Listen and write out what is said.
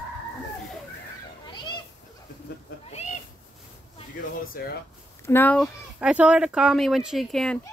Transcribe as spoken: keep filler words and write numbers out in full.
Did you get a hold of Sarah? No. I told her to call me when she can.